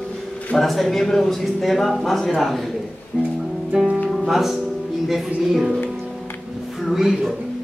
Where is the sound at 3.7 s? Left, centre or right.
Right.